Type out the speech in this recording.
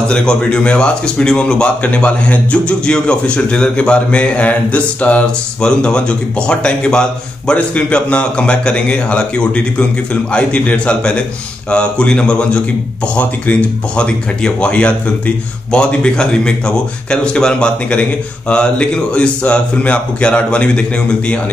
एक और वीडियो में। अब आज की इस वीडियो में हम लोग बात करने वाले हैं जुग जुग जियो के ऑफिशियल ट्रेलर के बारे में। And this stars Varun Dhawan, जो कि बहुत टाइम के बाद बड़े स्क्रीन पे अपना कमबैक करेंगे। हालांकि ओटीटी पे उनकी फिल्म आई थी 1.5 साल पहले, कुली नंबर 1, जो कि बहुत ही क्रिंज, बहुत ही घटिया वाहियात फिल्म थी, बहुत ही बेकार रीमेक था वो। खैर उसके बारे में बात नहीं करेंगे, लेकिन इस फिल्म में आपको कियारा आडवाणी भी देखने को मिलती है।